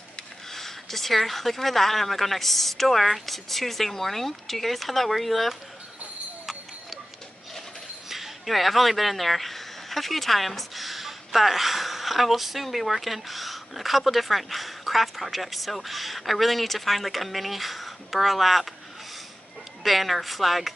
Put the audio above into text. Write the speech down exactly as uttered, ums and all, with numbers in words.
Just here looking for that, and I'm gonna go next door to Tuesday Morning. Do you guys have that where you live? Anyway, I've only been in there a few times, but I will soon be working on a couple different craft projects, so I really need to find like a mini burlap banner flag.